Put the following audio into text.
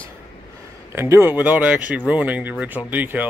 And do it without actually ruining the original decal.